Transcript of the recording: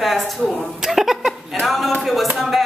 Fast to him. And I don't know if it was some bad.